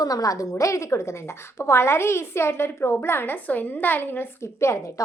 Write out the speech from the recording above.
നമ്മൾ അതും കൂടെ എഴുതി കൊടുക്കുന്നുണ്ട്. അപ്പോൾ വളരെ ഈസി ആയിട്ടുള്ള ഒരു പ്രോബ്ലം ആണ്. സോ എന്തായാലും നിങ്ങൾ സ്കിപ്പ് ചെയ്യരുത് കേട്ടോ.